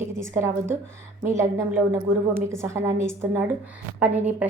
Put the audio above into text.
తీసుకురావద్దు. మీ లగ్నంలో ఉన్న గురువు మీకు సహనాన్ని ఇస్తున్నాడు. పనిని.